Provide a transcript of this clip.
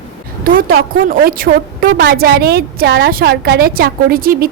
তো তখন ওই ছোট্ট বাজারে যারা সরকারের চাকরিজীবী।